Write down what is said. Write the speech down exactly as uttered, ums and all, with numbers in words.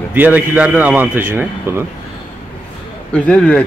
Diğer akülerden avantajı ne bunun? Özel üretim.